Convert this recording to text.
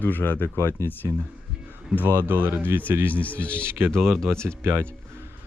Дуже адекватні ціни. 2 долари, дивіться, різні свічечки, долар 25.